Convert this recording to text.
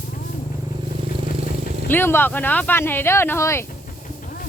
ลืมบอกเขาเนาะ ปั่นให้เด้อเนาะเฮ้ย